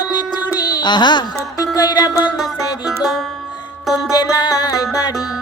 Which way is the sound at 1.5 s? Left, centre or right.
Left.